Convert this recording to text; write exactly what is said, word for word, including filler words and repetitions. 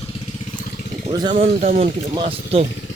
পুকুর যেমন তেমন, কিন্তু মাছ তো।